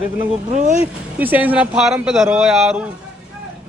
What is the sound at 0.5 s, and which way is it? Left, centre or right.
Speech, right.